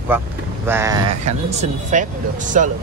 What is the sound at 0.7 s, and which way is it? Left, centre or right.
Speech, centre.